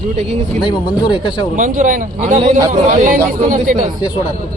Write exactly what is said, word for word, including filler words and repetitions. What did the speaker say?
नाही, मग मंजूर आहे कशावर? मंजूर आहे ना, ऑनलाईन दिसतं ना स्टेटस. ते सोडा.